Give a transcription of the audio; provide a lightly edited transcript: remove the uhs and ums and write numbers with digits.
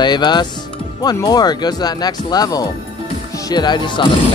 Save us. One more goes to that next level. Shit, I just saw the